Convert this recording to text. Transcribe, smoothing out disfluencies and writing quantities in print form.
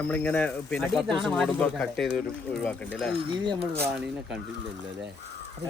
നമ്മളിങ്ങനെ പിന്നെ 10 ദിവസം കൂടുമ്പോൾ കട്ട് ചെയ്ത് ഒഴിവാക്കണ്ടേ അല്ലേ? ഇതിൽ നമ്മൾ റാണീനെ കണ്ടില്ലല്ലോ അല്ലേ?